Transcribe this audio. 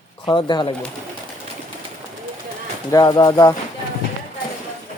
খরচ দেখা লাগবে। যা যা যা।